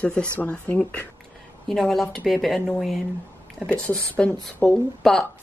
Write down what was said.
To this one, I think. You know, I love to be a bit annoying, a bit suspenseful, but